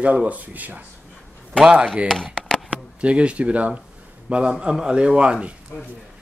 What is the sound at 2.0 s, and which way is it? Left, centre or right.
Speech, centre.